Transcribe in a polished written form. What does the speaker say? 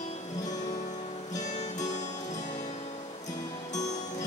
(no speech)